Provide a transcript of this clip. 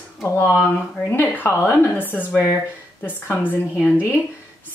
Along our knit column, and this is where this comes in handy.